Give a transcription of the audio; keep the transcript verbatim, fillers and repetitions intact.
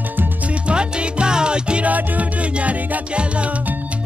Sipoti ka ochiro dudu nyariga kelo.